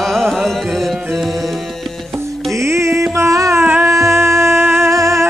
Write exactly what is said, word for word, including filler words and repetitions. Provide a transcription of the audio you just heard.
जी मैं।